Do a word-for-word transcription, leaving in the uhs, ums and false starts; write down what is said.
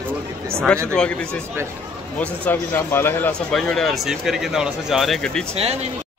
Special दुआ की सी। मोहसिन साहब की जनाब माला हिला असां बाई छोड़िया, रिसीव करी के हुन अस जा रहे हैं गड्डी च।